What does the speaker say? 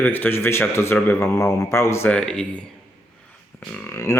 Gdyby ktoś wysiadł, to zrobię wam małą pauzę i no.